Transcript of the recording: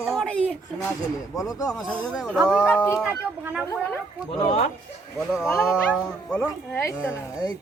শোনা ছেলে, বলো তো আমার সাথে সাথে বলো। ঠিক আছে, বলো বলো বলো। হ্যাঁ, এই।